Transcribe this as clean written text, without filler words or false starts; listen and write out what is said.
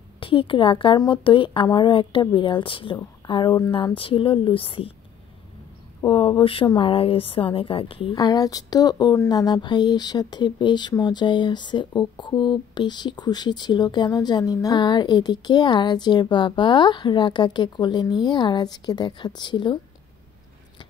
ঠিক রাকার মতোই আমারও একটা বিড়াল ছিল, আর ওর নাম ছিল লুসি। ও অবশ্য মারা গেছে অনেক আগেই। আরাজ তো ওর নানা ভাইয়ের সাথে বেশ মজায় আছে, ও খুব বেশি খুশি ছিল কেন জানি না। আর এদিকে আরাজের বাবা রাকাকে কোলে নিয়ে আরাজকে দেখাচ্ছিল।